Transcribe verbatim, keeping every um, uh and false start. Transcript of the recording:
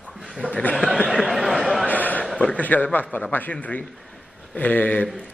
Porque es que además, para más inri, eh,